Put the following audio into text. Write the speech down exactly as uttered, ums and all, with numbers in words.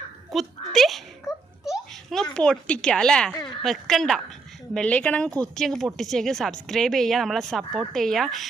കുത്തി അങ്ങ് പൊട്ടിക്കുക അല്ലേ? വെക്കണ്ട. വെള്ളേക്കണ അങ്ങ് കുത്തി അങ്ങ് പൊട്ടിച്ചേക്ക്. സബ്സ്ക്രൈബ് ചെയ്യുക, നമ്മളെ സപ്പോർട്ട് ചെയ്യുക.